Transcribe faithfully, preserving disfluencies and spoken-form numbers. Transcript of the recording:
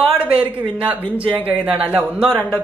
ഒരുപാട് പേർക്ക് വിന്ന വിൻ ചെയ്യാൻ കഴിയുന്നതാണ്. അല്ല ഒന്നോ രണ്ടോ.